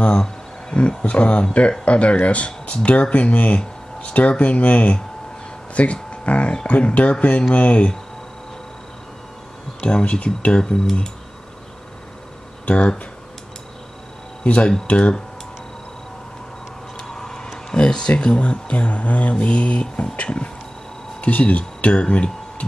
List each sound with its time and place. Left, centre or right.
0.2 s wild animals: left
1.0 s speech: left
9.8 s speech: left
10.6 s speech: centre
12.6 s speech: left
14.4 s speech: left
17.1 s a sound: centre; by 19.3 s left
19.3 s speech: left